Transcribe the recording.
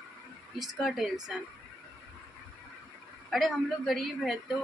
इसका टेंशन। अरे हम लोग गरीब है तो।